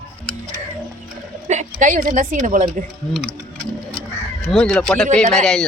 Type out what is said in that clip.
கை வச்சு நசிங்கணும் போல இருக்கு. மூஞ்சில போட்ட பேய் மாதிரி ஆயிடலாம்.